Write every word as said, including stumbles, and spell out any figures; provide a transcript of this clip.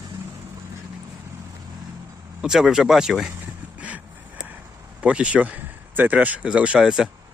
Ну, це ви вже бачили. Поки що цей треш залишається.